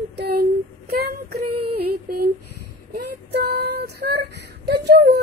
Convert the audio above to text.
Something came creeping. It told her that you.